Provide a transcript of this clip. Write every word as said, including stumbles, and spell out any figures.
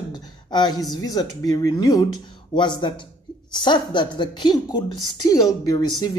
Uh, his visa to be renewed was that such that the king could still be receiving.